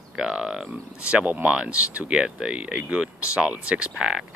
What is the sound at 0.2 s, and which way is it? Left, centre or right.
Speech, centre.